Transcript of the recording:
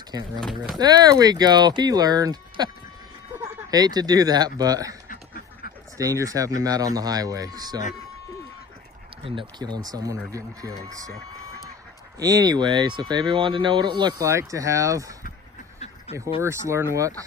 Can't run the risk. There we go. He learned. Hate to do that, but it's dangerous having him out on the highway. So end up killing someone or getting killed. So anyway, so if anybody wanted to know what it looked like to have a horse learn what